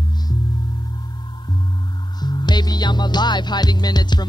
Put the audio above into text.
Maybe I'm alive, hiding minutes from